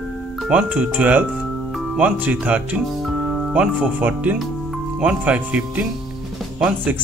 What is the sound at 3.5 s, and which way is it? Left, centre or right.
Speech, centre.